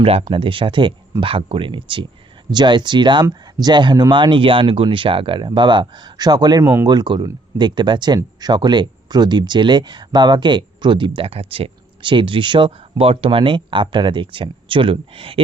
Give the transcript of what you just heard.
আমরা আপনাদের সাথে ভাগ করে নিচ্ছি। জয় শ্রীরাম, জয় হনুমান জ্ঞান গুণ সাগর। বাবা সকলের মঙ্গল করুন। দেখতে পাচ্ছেন সকলে প্রদীপ জেলে বাবাকে প্রদীপ দেখাচ্ছে, সেই দৃশ্য বর্তমানে আপনারা দেখছেন। চলুন।